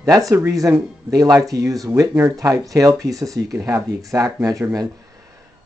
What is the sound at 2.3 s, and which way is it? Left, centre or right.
Speech, right.